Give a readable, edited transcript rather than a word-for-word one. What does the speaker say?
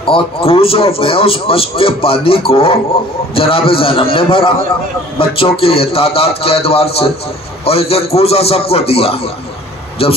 और कूज़ों में उस मश्क के पानी को जनाब ज़ैनब ने भरा बच्चों के ये तादाद के एतबार से, और एक एक कूज़ा सबको दिया। जब।